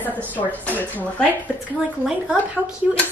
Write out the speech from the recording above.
At the store to see what it's gonna look like, but it's gonna like light up. How cute is